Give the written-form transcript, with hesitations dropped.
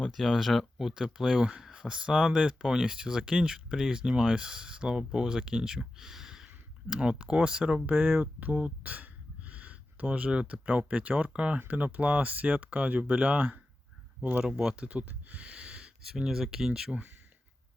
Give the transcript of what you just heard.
От я вже утеплив фасади, повністю закінчив, тепер їх знімаю, слава Богу, закінчив. От коси робив тут. Теж утепляв п'ятерка, пінопласт, сітка, дюбеля. Була робота тут. Сьогодні закінчив.